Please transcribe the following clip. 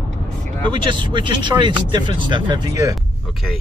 But we're just trying different stuff every year. Okay.